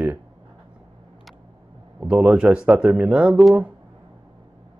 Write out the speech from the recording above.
O download já está terminando.